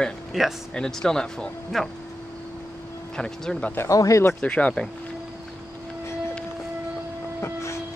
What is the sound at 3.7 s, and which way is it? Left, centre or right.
Speech, left.